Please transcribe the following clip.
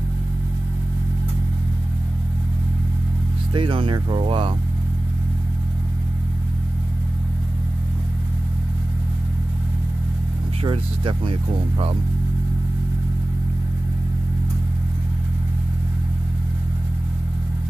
Stayed on there for a while. I'm sure this is definitely a coolant problem.